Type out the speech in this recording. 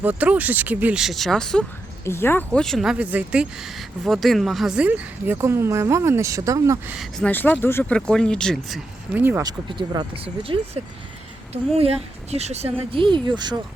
Бо трошечки більше часу я хочу навіть зайти в один магазин, в якому моя мама нещодавно знайшла дуже прикольні джинси. Мені важко підібрати собі джинси, тому я тішуся надією, що